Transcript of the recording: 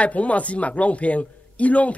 ผมมาสมัครร้องเพลง อีร้อง